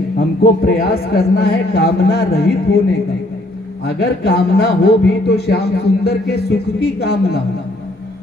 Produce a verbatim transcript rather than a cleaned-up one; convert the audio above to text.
हमको प्रयास करना है कामना रहित होने का। अगर कामना हो भी तो श्याम सुंदर के सुख की कामना हो।